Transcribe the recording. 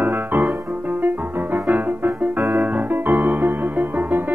(no speech)